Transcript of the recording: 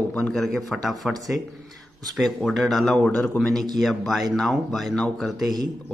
Open करके फटाफट से उस पर एक ऑर्डर डाला। ऑर्डर को मैंने किया bye now. Bye now करते ही।